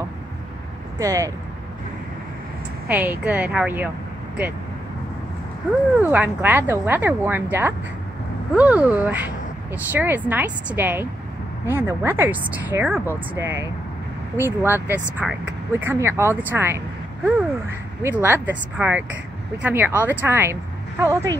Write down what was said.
Good. Hey, good. How are you? Good. Ooh, I'm glad the weather warmed up. Ooh, it sure is nice today. Man, the weather's terrible today. We love this park. We come here all the time. Ooh, we love this park. We come here all the time. How old are you?